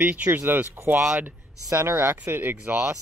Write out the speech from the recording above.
Features those quad center exit exhausts.